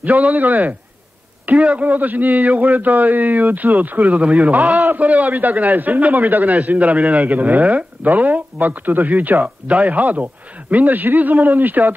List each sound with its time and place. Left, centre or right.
0.0 s a man's voice: right